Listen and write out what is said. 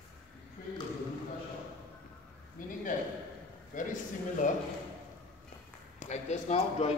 We train the bazooka shot, meaning that very similar, like just now,